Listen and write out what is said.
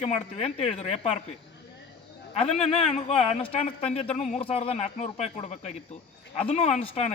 ಮಾಡ್ತೀವಿ ಅಂತ ಹೇಳಿದರು FRP. ಅದನ್ನು ಅನುಷ್ಠಾನಕ್ಕೆ ತಂದಿದ್ರು 3400 ರೂಪಾಯಿ ಕೊಡಬೇಕಾಗಿತ್ತು. ಅದನ್ನು ಅನುಷ್ಠಾನ.